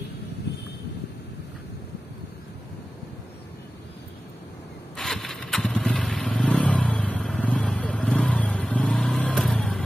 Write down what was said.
(no speech)